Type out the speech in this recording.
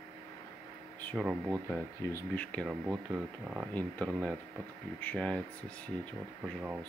Все работает, USB-шки работают, интернет подключается, сеть, вот, пожалуйста.